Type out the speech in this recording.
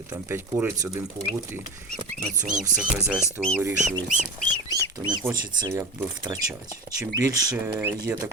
Там 5 куриць, один кугут, і на цьому все хазяйство вирішується. То не хочеться якби втрачати. Чим більше є.